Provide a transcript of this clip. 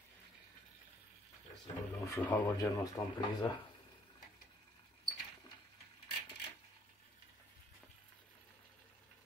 Să băgăm și halogenul ăsta în priză.